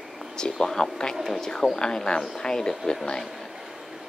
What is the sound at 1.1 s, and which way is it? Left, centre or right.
Speech, centre.